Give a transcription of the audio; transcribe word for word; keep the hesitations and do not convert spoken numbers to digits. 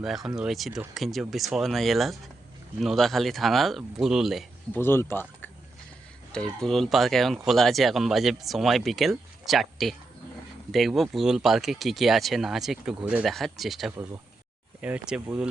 আমরা এখন রয়েছি দক্ষিণ চব্বিশ পরগনা জেলার নোদাখালী থানার বুরুলে, বুরুল পার্ক। তো এই বুরুল পার্ক এখন খোলা আছে। এখন বাজে সময় বিকেল চারটে। দেখবো বুরুল পার্কে কী কী আছে না আছে, একটু ঘুরে দেখার চেষ্টা করব। এ হচ্ছে বুরুল।